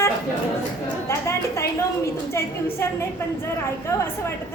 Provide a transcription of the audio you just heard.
दादा आणि ताईनो, मी तुमच्या इतकी हुशार नाही, पण जर ऐकावं असं वाटत.